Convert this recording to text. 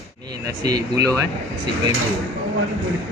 Ni nasi buluh eh, nasi bambu.